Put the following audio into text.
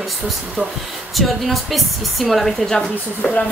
Questo sito ci ordino spessissimo, l'avete già visto sicuramente.